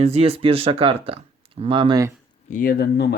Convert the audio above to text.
Więc jest pierwsza karta. Mamy jeden numer.